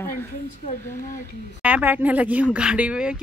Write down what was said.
Entrance कर दो ना एटलीस्ट। मैं बैठने लगी हूँ गाड़ी में।